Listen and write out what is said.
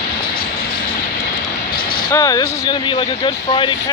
This is going to be like a Good Friday.